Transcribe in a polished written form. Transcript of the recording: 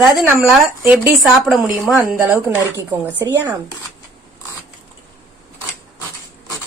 அதாவது நம்மளால எப்படி சாப்பிட முடியுமோ அந்த அளவுக்கு நறுக்கிக்கோங்க, சரியா?